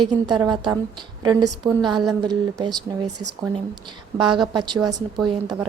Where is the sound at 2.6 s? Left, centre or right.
Centre.